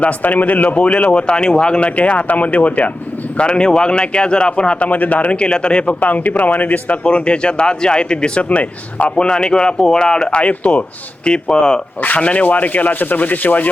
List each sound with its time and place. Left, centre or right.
0.0 s speech: left
6.0 s speech: left; by 11.8 s centre
12.0 s speech: left